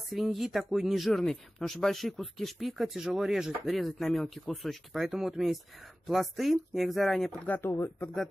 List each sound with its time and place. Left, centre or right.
0.1 s speech: centre
3.6 s speech: centre
7.4 s speech: left